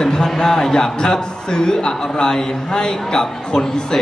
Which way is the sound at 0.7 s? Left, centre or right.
Left.